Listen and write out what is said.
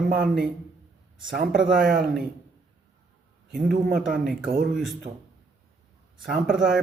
ధర్మాన్ని, సాంప్రదాయాల్ని, హిందూ మతాన్ని గౌరవిస్తూ సాంప్రదాయ.